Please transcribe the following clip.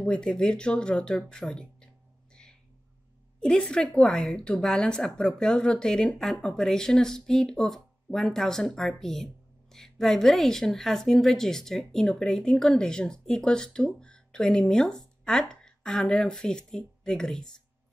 With the VirtualRotor project. It is required to balance a propel rotating at operational speed of 1000 RPM. Vibration has been registered in operating conditions equals to 20 mils at 150 degrees.